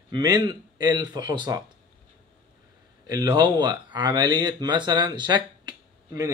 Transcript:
من الفحوصات، اللي هو عملية مثلا شك من.